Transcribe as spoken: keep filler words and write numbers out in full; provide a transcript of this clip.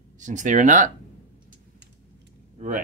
Since they are not. Right.